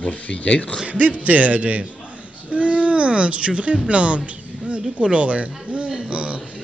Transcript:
فيا حبيبتي هادي. C'est vraie blonde décolorée.